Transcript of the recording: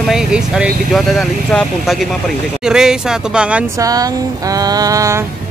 May Ace Area video ta sa punta gid, mga paryente. Dire sa tubangan sang